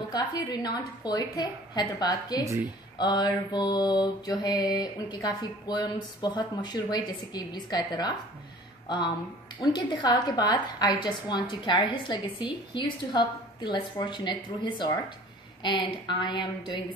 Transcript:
वो काफ़ी renowned poet थे हैदराबाद के। और वो जो है उनके काफ़ी पोएम्स बहुत मशहूर हुए, जैसे कि इब्लीस का एतराफ़। उनके इंतकाल के बाद I just want to carry his legacy. He used to help the less fortunate through his art and I am doing.